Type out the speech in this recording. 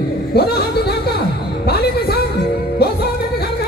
दोनों हाथ उठाकर ताली के संग गोस्वामी के घर।